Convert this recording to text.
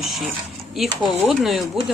І холодною будемо.